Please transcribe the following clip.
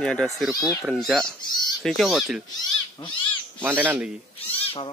Ini ada sirpu perenjak. Sing iki apa, Cil? Mantenan iki.